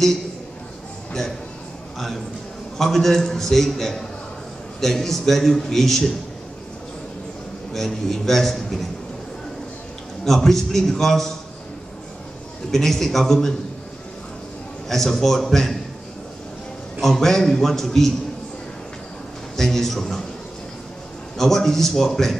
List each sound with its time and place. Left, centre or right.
2.8 s a man's voice: centre
7.7 s a man's voice: centre
10.2 s a man's voice: centre
12.7 s a man's voice: centre
14.9 s a man's voice: centre
17.0 s a man's voice: centre
19.5 s a man's voice: centre
21.4 s a man's voice: centre